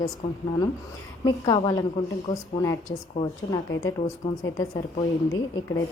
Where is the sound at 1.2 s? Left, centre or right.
Centre.